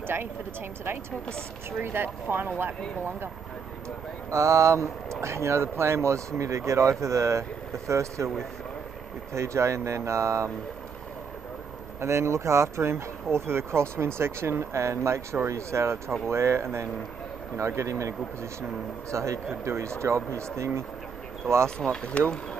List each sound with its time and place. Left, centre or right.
0.0 s speech: right
1.8 s speech: right
4.3 s speech: right
9.3 s speech: right
12.0 s speech: right
21.6 s speech: centre